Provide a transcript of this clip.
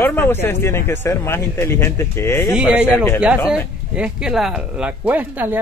Forma, ustedes tienen que ser más inteligentes que ella. Sí, ella lo que hace es que la cuesta le